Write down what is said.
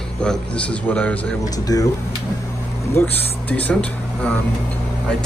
But this is what I was able to do. It looks decent. I